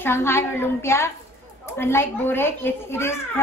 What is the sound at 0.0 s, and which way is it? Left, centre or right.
A child's voice, centre.